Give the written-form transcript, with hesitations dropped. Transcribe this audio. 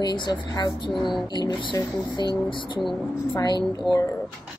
Ways of how to deal with certain things, to find or